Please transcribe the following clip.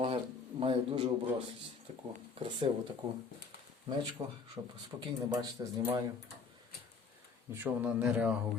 Має дуже оброслість, таку красиву таку мичку, щоб спокійно, бачите, знімаю. Нічого вона не реагує.